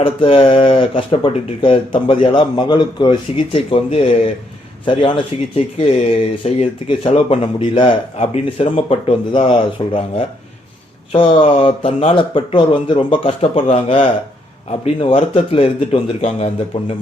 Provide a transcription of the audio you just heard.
நடத்த கஷ்டப்பட்டுட்டு இருக்க தம்பதியால் மகளுக்கு சிகிச்சைக்கு வந்து சரியான சிகிச்சைக்கு செய்யறதுக்கு செலவு பண்ண முடியல அப்படின்னு சிரமப்பட்டு வந்ததாக சொல்கிறாங்க. ஸோ தன்னால் பெற்றோர் வந்து ரொம்ப கஷ்டப்படுறாங்க அப்படின்னு வருத்தத்தில் இருந்துட்டு வந்திருக்காங்க அந்த பொண்ணு.